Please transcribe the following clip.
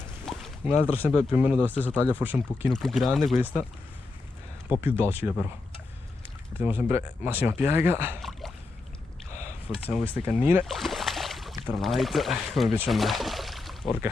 Un'altra sempre più o meno della stessa taglia, forse un pochino più grande questa, un po' più docile però. Portiamo sempre massima piega, forziamo queste cannine, ultralight, come piace a me. Porca.